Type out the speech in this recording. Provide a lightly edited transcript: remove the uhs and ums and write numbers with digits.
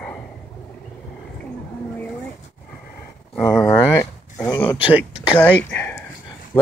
Gonna unreel it. All right, I'm gonna take the kite.